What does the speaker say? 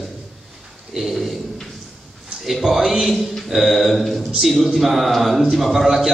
E poi sì, l'ultima parola chiave.